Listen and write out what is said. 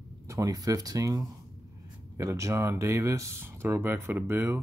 2015. Got a John Davis throwback for the Bills.